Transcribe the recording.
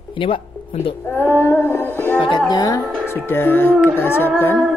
Ini Pak, untuk paketnya sudah kita siapkan.